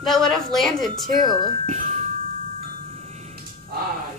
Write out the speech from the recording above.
That would have landed too.